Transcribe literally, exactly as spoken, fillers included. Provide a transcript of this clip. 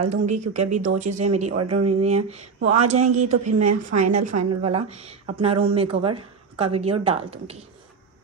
दूँगी, क्योंकि अभी दो चीज़ें मेरी ऑर्डर हुई हुई हैं, वो आ जाएंगी तो फिर मैं फ़ाइनल फाइनल वाला अपना रूम मेकओवर का वीडियो डाल दूँगी।